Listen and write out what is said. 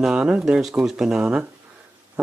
Banana, there goes banana.